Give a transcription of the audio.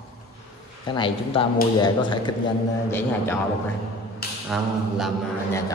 Cái này chúng ta mua về có thể kinh doanh dãy nhà trọ được nè, làm nhà trọ.